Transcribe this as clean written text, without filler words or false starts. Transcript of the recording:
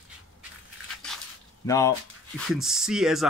Now, you can see as I